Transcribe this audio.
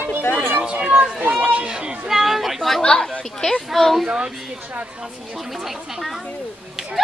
Watch your shoes. Be careful. Can we take tank?